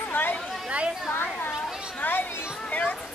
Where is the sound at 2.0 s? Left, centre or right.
Left.